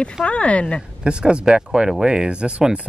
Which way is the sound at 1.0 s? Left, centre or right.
Right.